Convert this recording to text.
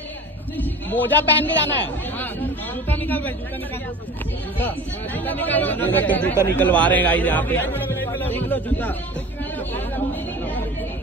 मोजा पहन के जाना है। जूता निकाल भाई, जूता निकाल, जूता निकाल। जूता निकलवा रहे हैं गाइस यहाँ पे। देख लो जूता।